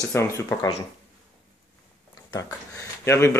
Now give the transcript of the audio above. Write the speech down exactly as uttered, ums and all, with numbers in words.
Сейчас я вам все покажу. Так, я выбрал.